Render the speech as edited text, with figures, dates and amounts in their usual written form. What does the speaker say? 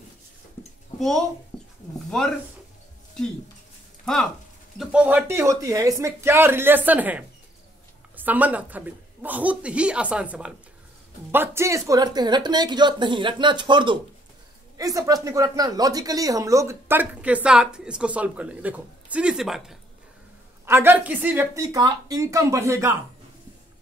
Poverty, हाँ, जो poverty होती है इसमें क्या रिलेशन है, संबंध स्थापित। बहुत ही आसान सवाल, बच्चे इसको रटते हैं, रटने की जरूरत नहीं, रटना छोड़ दो। इस प्रश्न को रटना, लॉजिकली हम लोग तर्क के साथ इसको सॉल्व कर लेंगे। देखो सीधी सी बात है, अगर किसी व्यक्ति का इनकम बढ़ेगा।